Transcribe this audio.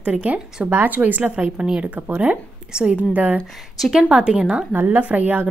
எடுத்திருக்கேன். So batch வைஸில் fry பண்ணி எடுக்க போகிறேன். ஸோ இந்த சிக்கன் பார்த்தீங்கன்னா நல்லா ஃப்ரை ஆகணும்.